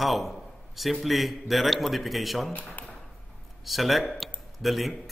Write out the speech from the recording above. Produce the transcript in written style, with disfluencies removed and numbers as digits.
How? Simply direct modification, select the link.